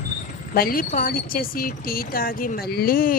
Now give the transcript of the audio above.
మళ్ళీ పాలు ఇచ్చేసి టీ తాగి మళ్ళీ.